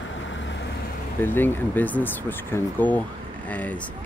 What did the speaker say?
Building and business which can go as